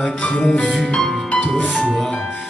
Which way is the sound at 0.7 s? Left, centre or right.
Centre.